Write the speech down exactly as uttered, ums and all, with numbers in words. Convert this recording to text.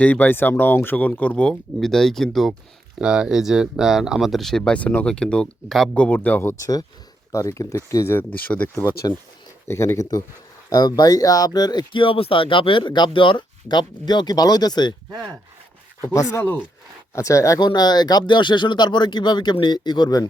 এই বাইসে আমরা অংশগ্রহণ করব বিদায়ী কিন্তু আহ, এই যে আহ, আমাদের সেই বাইসের নৌকা কিন্তু গাব গোবর দেওয়া হচ্ছে, তারই কিন্তু একটি যে দৃশ্য দেখতে পাচ্ছেন এখানে কিন্তু। আহ, ভাই, আহ, আপনার কি অবস্থা গাবের? গাব দেওয়ার গাব দেওয়া কি ভালো হইতেছে? হ্যাঁ, খুবই ভালো। আচ্ছা, এখন আহ, গাব দেওয়া শেষ হলে তারপরে কিভাবে কেমনি ই করবেন?